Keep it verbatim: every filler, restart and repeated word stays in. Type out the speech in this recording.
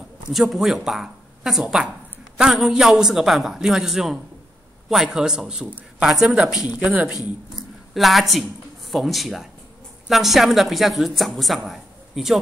你就不会有疤。那怎么办？当然用药物是个办法，另外就是用外科手术，把这边的皮跟这个皮拉紧缝起来，让下面的皮下组织长不上来，你就。